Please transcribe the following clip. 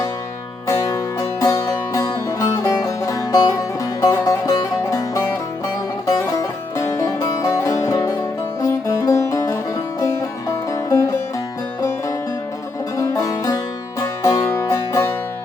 (no speech)